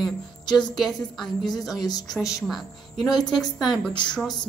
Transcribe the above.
Just get it and use it on your stretch mark. You know, it takes time, but trust